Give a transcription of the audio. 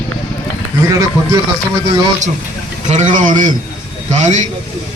ఎందుకంటే కొద్దిగా కష్టమవుతుంది కావచ్చు కడగడం అనేది, కానీ.